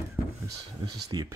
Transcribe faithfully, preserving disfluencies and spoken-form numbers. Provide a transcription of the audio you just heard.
This, this is the